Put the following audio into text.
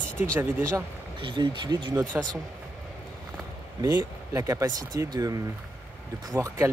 Que j'avais déjà, que je véhiculais d'une autre façon. Mais la capacité de pouvoir calmer.